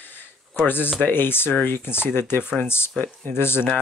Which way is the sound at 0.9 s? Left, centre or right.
Left.